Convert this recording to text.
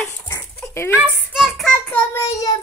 Evet. Hasta kakamayı.